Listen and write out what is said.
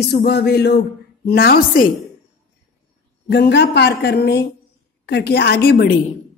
सुबह वे लोग नाव से गंगा पार करके आगे बढ़े।